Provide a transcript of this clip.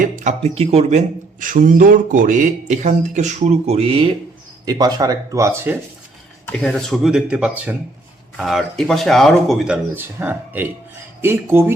আপনি কি করবেন, সুন্দর করে এখান থেকে শুরু করে এ পাশে আর একটু আছে, এখানে একটা ছবিও দেখতে পাচ্ছেন, আর এ পাশে আরও কবিতা রয়েছে। হ্যাঁ, এই কবিতা।